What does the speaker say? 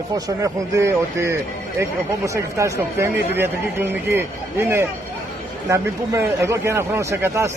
Εφόσον έχουν δει ότι ο Πόμπος έχει φτάσει στο κτένι, η παιδιατρική κλινική είναι, να μην πούμε εδώ και ένα χρόνο σε κατάσταση.